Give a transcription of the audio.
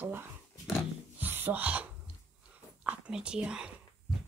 So. Ab mit dir.